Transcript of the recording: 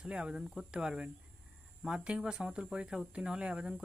হলে আবেদন করতে পারবেন। মাধ্যমিক বা সমতুল পরীক্ষা উত্তীর্ণ হলে আবেদন।